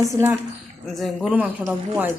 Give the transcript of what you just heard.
ছিলাম যে গরু মাংসটা বুয়াই।